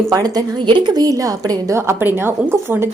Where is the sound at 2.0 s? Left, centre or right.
Right.